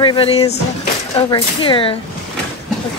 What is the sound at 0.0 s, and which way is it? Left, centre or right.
Speech, centre.